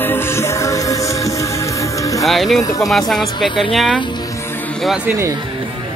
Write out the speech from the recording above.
Nah, ini untuk pemasangan speakernya lewat sini.